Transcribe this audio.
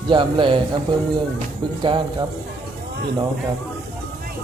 ยามแลงอำเภอเมืองบึงกาฬครับ พี่น้องครับ